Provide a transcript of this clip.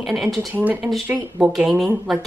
And entertainment industry, well, gaming, like.